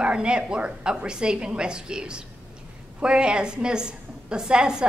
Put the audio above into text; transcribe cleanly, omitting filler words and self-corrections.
Our network of receiving rescues. Whereas Ms. LaSassa